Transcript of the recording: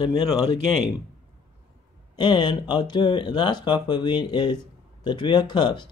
The middle of the game. And our third and last card for reading is the Three of Cups.